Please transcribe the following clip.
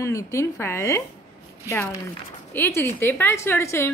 Nitin fell down. એ જ રીતે પાછળ છે.